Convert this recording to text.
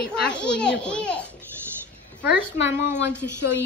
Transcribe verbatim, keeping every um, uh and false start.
Actual unicorn. First, my mom wants to show you.